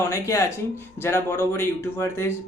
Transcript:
অনেকে আছি যারা বড় বড় ইউটিউবারদের।